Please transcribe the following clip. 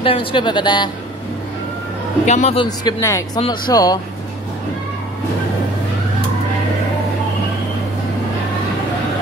Bear and Squib over there. Get Mother and Squib next, I'm not sure.